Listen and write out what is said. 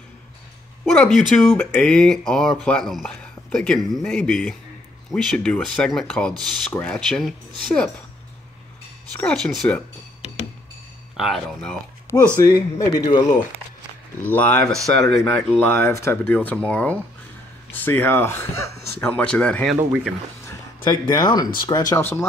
What up, YouTube? AR Platinum. I'm thinking maybe we should do a segment called Scratch and Sip. Scratch and Sip. I don't know. We'll see. Maybe do a little live, a Saturday night live type of deal tomorrow. See how much of that handle we can take down and scratch off some.